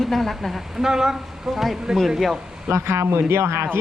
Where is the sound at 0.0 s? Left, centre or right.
Centre.